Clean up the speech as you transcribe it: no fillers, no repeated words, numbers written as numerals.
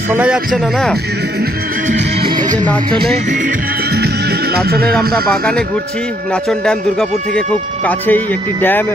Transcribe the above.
শোনা যাচ্ছে না না? এই যে নাচনের আমরা বাগানে ঘুরছি। নাচন ড্যাম দুর্গাপুর থেকে খুব কাছেই একটি ড্যাম।